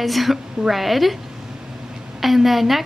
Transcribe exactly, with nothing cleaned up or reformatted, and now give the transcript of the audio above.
Red. And then next